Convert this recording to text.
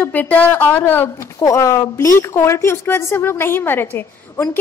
Bitter और bleak cold थी उसकी वजह से वो लोग नहीं मरे थे। उनके।